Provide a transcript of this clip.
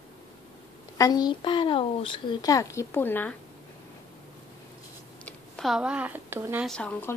อันนี้ป้าเราซื้อจากญี่ปุ่นนะ เพราะว่าตัวหน้าซองก็